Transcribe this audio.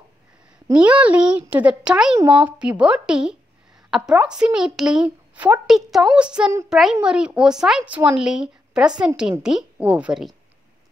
Nearly to the time of puberty, approximately 40,000 primary oocytes only present in the ovary.